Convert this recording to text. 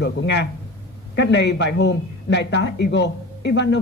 Đội của Nga. Cách đây vài hôm, Đại tá Igor Ivanov.